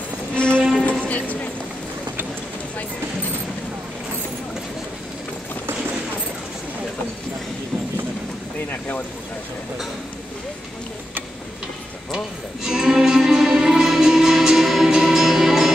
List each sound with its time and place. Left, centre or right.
0.3 s music: left
0.6 s music: centre
1.0 s music: left
12.6 s music: centre